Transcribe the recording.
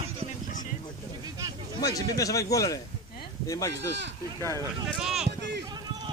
Ο Μάκης μπει μέσα, βάζει γκολ, ρε. Μάκης, δώσε. Τι κάνει, ρε.